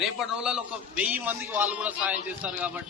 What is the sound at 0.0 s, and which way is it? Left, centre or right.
A man's voice, centre.